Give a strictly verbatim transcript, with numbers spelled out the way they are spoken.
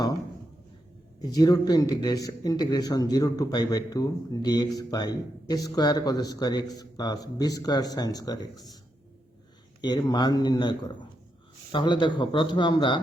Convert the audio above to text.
Zero to integration integration zero to pi by two dx by a square cos square x plus b square sine square x এর মান নির্ণয় করো। তাহলে দেখো, প্রথমে আমরা।